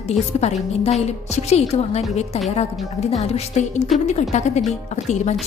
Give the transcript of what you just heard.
DSP പറയുന്നു. എന്തായാലും ശിക്ഷ ഏറ്റുവാങ്ങാൻ വിവേക് തയ്യാറാകുന്നു. അവന്റെ 4 വർഷത്തെ ഇൻക്രിമെന്റ് കട്ടാക്കാൻ തന്നെ അവർ തീരുമാനിച്ചു.